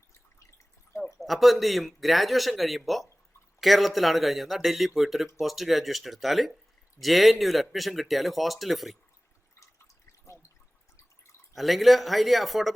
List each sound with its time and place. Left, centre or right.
1.0 s speech: centre
9.6 s drip: left
11.5 s speech: centre